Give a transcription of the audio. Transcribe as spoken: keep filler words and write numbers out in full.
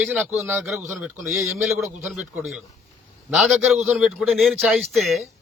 నాకు నా దగ్గర కూర్చొని పెట్టుకున్నా. ఏ ఎమ్మెల్యే కూడా కూర్చొని పెట్టుకోడు వీళ్ళను. నా దగ్గర కూర్చొని పెట్టుకుంటే నేను చాయిస్తే.